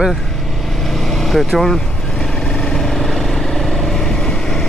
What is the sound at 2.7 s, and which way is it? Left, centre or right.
Vehicle, centre.